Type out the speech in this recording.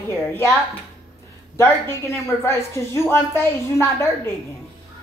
Here. Yep. Dirt digging in reverse, because you unfazed, you not dirt digging.